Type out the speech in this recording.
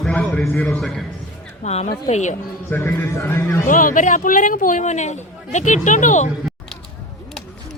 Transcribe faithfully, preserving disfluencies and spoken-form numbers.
Point three zero seconds. മാമപ്പയ്യോ. Second is Ananya. ഓ, അവര് ആ പിള്ളേരങ്ങ് പോയി മോനെ. ഇതൊക്കെ ഇട്ടോണ്ട് പോ.